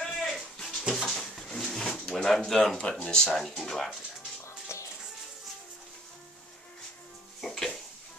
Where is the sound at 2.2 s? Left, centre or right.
Centre.